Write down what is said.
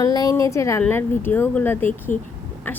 অনলাইনে যে রান্নার ভিডিওগুলো দেখি।